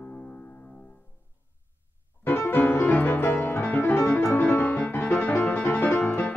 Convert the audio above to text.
(no speech)